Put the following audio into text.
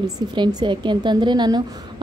ತಿಳಿಸಿ ಫ್ರೆಂಡ್ಸ್. ಯಾಕೆ ಅಂತಂದರೆ ನಾನು